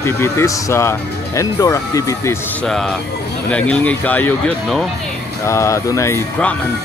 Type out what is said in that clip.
Activities, indoor activities, nangilngig kayo gyud, no? Dunay drum and